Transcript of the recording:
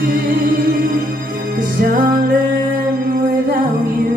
'Cause darling, without you.